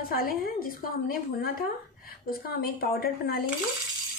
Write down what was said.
मसाले हैं जिसको हमने भुना था उसका हम एक पाउडर बना लेंगे।